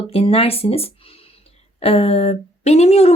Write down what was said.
Dinlersiniz. Benim yorum.